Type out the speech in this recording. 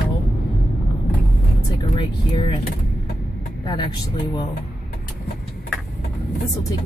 I'll take a right here, and that actually will, this will take